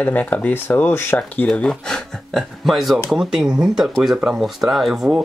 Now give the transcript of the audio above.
Da minha cabeça. Ô, Shakira, viu? Mas ó, como tem muita coisa pra mostrar, eu vou